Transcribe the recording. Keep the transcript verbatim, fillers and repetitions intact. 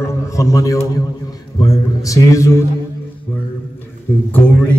সন্মানীয় আমাৰ শ্ৰীযুত আমাৰ গৌৰী।